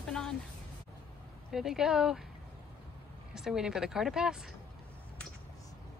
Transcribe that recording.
On. There they go. I guess they're waiting for the car to pass.